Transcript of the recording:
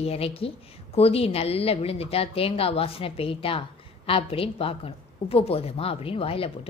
இறக்கி கொதி நல்லா விழுந்துட்டா, தேங்காய் வாசனை போயிட்டா அப்படின்னு பார்க்கணும். உப்பு போதுமா அப்படின்னு வாயில் போட்டு.